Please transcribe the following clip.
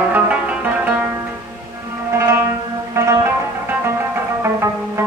(no speech)